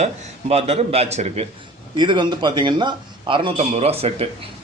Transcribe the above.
Border batch இருக்குது. இதுக்கு வந்து பார்த்தீங்கன்னா 650 ரூபா செட்டு.